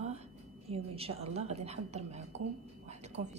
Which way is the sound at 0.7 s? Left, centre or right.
Centre.